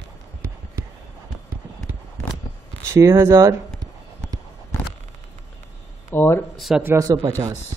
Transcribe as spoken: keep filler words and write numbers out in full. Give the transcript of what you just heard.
छः हज़ार और सत्रह सौ पचास।